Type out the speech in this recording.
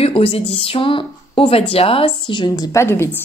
Aux éditions Ovadia, si je ne dis pas de bêtises.